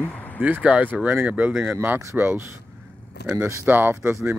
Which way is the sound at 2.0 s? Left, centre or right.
Right.